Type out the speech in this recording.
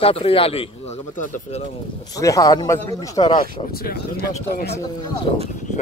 תפריע לי. גם אתה תפריע לנו. סליחה, אני מזמין משטרה עכשיו. מה שאתה רוצה. טוב.